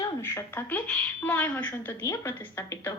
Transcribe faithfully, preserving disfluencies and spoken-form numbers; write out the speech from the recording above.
অনুস্বর থাকলে ময় হসন্ত দিয়ে প্রতিস্থাপিত।